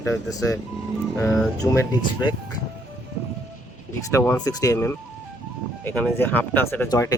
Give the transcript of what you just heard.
এটা হইতেছে জুমের disc brake, ডিস্কটা 160 mm। এখানে যে হাফটা আছে এটা জয়টেক।